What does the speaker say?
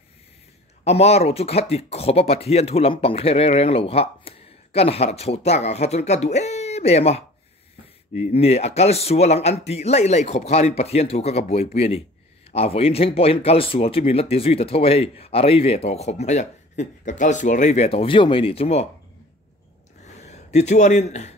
Amaherawhchu khati khawpa Pathian thu lampang hre reng reng lo kha kan harh chhoh takah kha chuan ka duh em em a. Ni a kal sual ang an tih laih laih khawp khanin Pathian thu kha ka buaipui a ni. A vawiin thleng pawh hian kal sual chu min la ti zui ta tho a hei, a rei ve tawh khawp mai a. Ka kal sual rei ve tawh viau mai nih chu maw. Tichuanin.